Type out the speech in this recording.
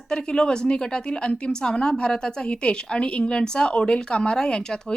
70 kilo वजनी गटातील अंतिम सामना भारताचा हितेश आणि इंग्लंडचा ओडेल कामारा यांच्यात होईल.